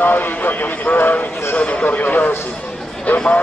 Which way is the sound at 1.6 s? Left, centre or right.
Left.